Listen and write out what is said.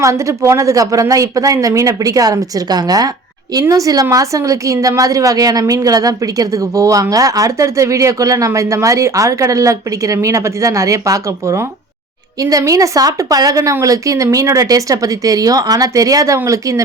வந்துட்டு போனதுக்கு அப்புறம் தான் இப்போ தான் இந்த மீனை பிடிக்க ஆரம்பிச்சிருக்காங்க. இன்னும் சில மாதங்களுக்கு இந்த மாதிரி வகையான மீன்களை தான் பிடிக்கிறதுக்கு போவாங்க. அடுத்தடுத்த வீடியோக்குள்ளே நம்ம இந்த மாதிரி ஆழ்கடலில் பிடிக்கிற மீனை பற்றி தான் நிறைய பார்க்க போகிறோம். இந்த மீனை சாப்பிட்டு பழகுனவங்களுக்கு இந்த மீனோட டேஸ்ட்டை பற்றி தெரியும். ஆனால் தெரியாதவங்களுக்கு இந்த